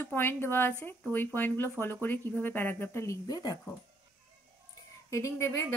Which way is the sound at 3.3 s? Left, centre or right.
Left.